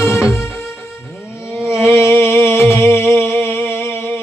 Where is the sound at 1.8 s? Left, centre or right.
Left.